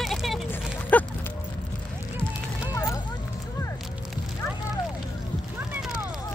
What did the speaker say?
You're middle.